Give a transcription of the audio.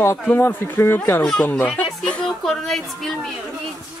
Aklım var, fikrim yok yani bu konuda. Eski bu konuda hiç bilmiyor. Hiç.